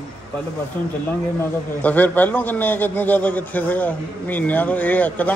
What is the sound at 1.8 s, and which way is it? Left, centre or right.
A man's voice, centre.